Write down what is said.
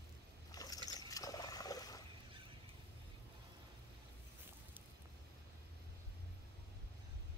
(no speech)